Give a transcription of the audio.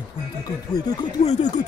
Wait, I can't wait, I can't wait, I can't.